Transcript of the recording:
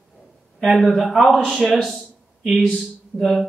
And the outer sheath is the